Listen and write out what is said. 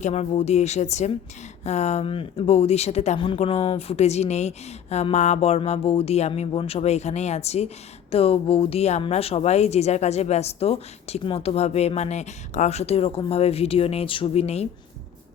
আমার বৌদি এসেছে। বৌদির সাথে তেমন কোনো ফুটেজই নেই। মা, বর্মা, বৌদি, আমি, বোন সবাই এখানেই আছি। তো বৌদি, আমরা সবাই যে যার কাজে ব্যস্ত, ঠিক মতোভাবে মানে কারোর সাথে ওরকমভাবে ভিডিও নেই, ছবি নেই।